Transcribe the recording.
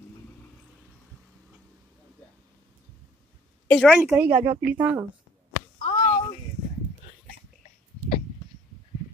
It's running because he got dropped 3 times. Oh.